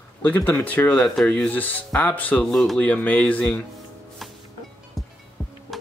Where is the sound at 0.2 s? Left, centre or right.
Left.